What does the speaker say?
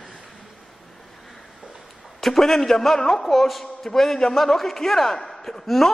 Te pueden llamar locos, te pueden llamar lo que quieran, pero no.